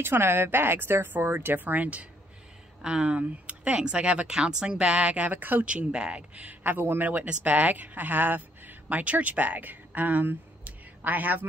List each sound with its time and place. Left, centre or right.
0.0 s speech: right
2.8 s speech: centre; by 5.7 s right
5.7 s speech: centre